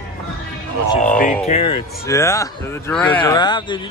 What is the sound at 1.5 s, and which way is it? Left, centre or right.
Speech, centre.